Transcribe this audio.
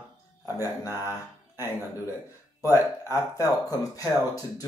I'd be like, nah, I ain't gonna do that. But I felt compelled to do.